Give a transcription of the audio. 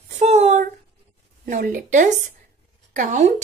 4. Now let us count.